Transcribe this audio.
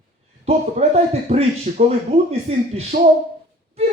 Тобто, пам'ятаєте притчу, коли блудний син пішов, він